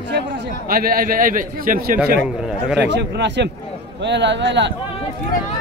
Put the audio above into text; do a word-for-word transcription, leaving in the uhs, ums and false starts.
Ai be ai be ai be. Siam siam siam. Siam siam kena siam. Baiklah baiklah.